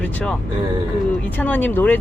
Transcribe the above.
그렇죠. 네. 그 이찬원님 노래.